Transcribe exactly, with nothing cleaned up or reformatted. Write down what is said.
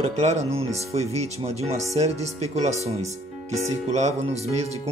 Clara Nunes foi vítima de uma série de especulações que circulavam nos meios de